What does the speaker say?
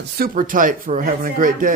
Super tight for having a great day.